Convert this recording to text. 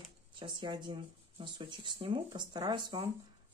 Сейчас я один носочек сниму, постараюсь вам.